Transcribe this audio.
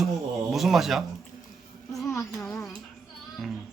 무슨 맛이야? 무슨 맛이야? 음.